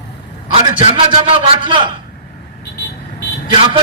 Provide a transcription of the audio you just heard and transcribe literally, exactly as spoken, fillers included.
आणि ज्यांना ज्यांना वाटलं की आपण.